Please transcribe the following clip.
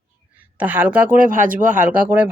তা হালকা করে ভাজবো, হালকা করে।